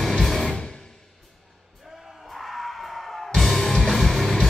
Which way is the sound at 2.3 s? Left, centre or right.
Centre.